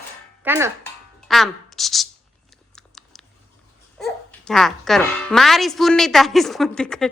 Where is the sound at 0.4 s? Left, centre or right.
Centre.